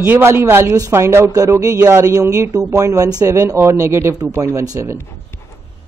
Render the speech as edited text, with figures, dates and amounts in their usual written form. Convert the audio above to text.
ये वाली values find out करोगे, ये आ रही होंगी 2.17 और नेगेटिव 2.17।